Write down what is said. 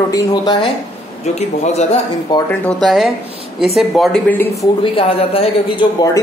Protein होता है जो कि बहुत ज्यादा इंपॉर्टेंट होता है। इसे body building food भी कहा जाता है क्योंकि जो बॉडी